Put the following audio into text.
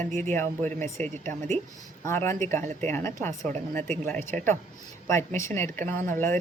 തീയതി ആകുമ്പോൾ ഒരു മെസ്സേജ് ഇട്ടാൽ മതി. 6-ാം തീയതി കാലത്തെയാണ് ക്ലാസ് തുടങ്ങുന്നത്, തിങ്കളാഴ്ച കേട്ടോ. അപ്പോൾ അഡ്മിഷൻ എടുക്കണമെന്നുള്ളവർ.